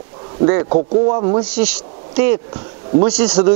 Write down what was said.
で、ここは無視して、無視する。